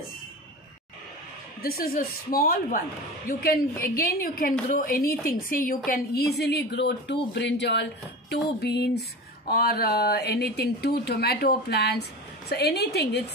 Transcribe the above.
This is a small one. You can, again, you can grow anything. See, you can easily grow 2 brinjal, 2 beans, or anything, 2 tomato plants. So anything, it's